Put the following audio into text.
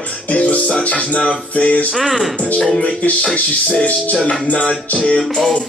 These Versace's not Vans. Bitch don't make it shake, she says jelly, not jam. Oh.